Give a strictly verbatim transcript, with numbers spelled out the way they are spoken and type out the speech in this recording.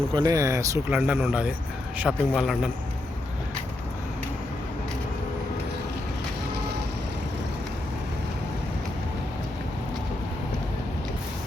అనుకునే సూక్ లండన్ ఉండాది, shopping mall London.